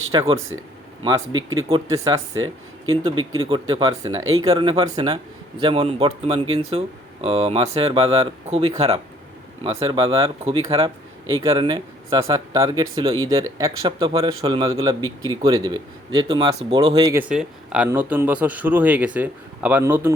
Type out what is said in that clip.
চেষ্টা করছে, মাছ বিক্রি করতে চাচ্ছে, কিন্তু বিক্রি করতে পারছে না। এই কারণে পারছে না, যেমন বর্তমান কিন্তু মাছের বাজার খুবই খারাপ, মাছের বাজার খুবই খারাপ। এই কারণে চাষার টার্গেট ছিল ঈদের এক সপ্তাহ পরে শোল মাছগুলো বিক্রি করে দেবে। যেহেতু মাছ বড় হয়ে গেছে আর নতুন বছর শুরু হয়ে গেছে, আবার নতুন।